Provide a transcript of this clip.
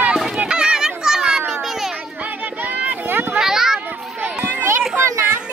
আমার কলা দিবি।